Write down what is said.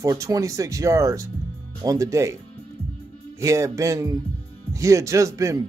For 26 yards on the day. He had just been